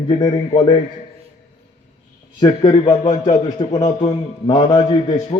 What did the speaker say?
Engineering college, शेतकरी बांधवांच्या दृष्टिकोनातून नानाजी देशमुख.